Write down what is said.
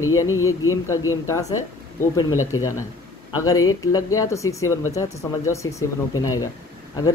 यानी ये गेम का गेम टास्क है, ओपन में लग के जाना है। अगर 8 लग गया तो 6 7 बचा तो समझ जाओ 6 7 ओपन आएगा। अगर।